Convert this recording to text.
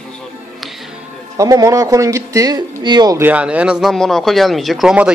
Ama Monaco'nun gittiği iyi oldu yani. En azından Monaco gelmeyecek. Roma da